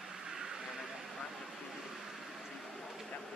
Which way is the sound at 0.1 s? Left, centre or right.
Right.